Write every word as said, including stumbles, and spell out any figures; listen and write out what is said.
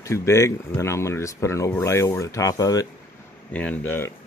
Too big, then I'm gonna just put an overlay over the top of it and uh,